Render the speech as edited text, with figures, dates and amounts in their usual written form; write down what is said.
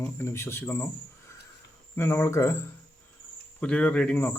എന്ന് വിശ്വസിക്കുന്നു. ഇന്ന് നമ്മൾക്ക് പുതിയൊരു റീഡിംഗ് നോക്കാം.